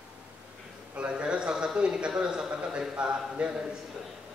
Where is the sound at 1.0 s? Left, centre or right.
Centre.